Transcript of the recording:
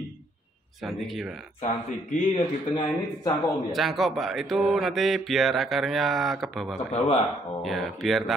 Santigi, Pak. Santigi yang di tengah ini dicangkok, Om ya? Cangkok, Pak. Itu nanti biar akarnya ke bawah, ke bawah. Oh, ya, gitu. Biar